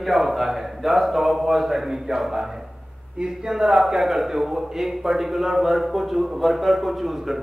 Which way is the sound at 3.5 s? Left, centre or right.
Centre.